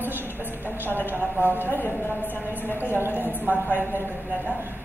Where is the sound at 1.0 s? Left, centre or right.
Right.